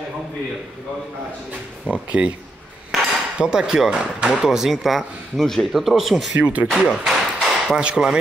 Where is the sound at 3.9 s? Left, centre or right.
Centre.